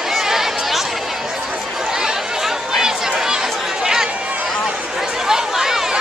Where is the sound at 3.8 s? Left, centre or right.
Centre.